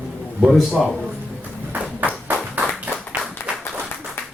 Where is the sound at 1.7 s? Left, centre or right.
Right.